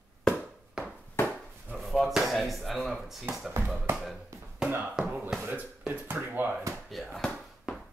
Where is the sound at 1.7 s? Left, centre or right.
Centre.